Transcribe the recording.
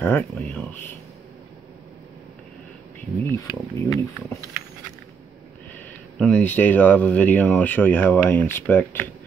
Cartwheels. Beautiful, beautiful. One of these days I'll have a video and I'll show you how I inspect.